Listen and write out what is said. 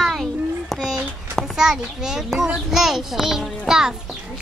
פ, צדיק וק' ר, ש, ת'.